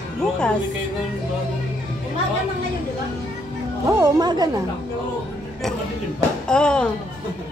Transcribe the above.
Bukas. Umaga na ngayon, di ba? Oo, umaga na. Pero madilim pa. Oo.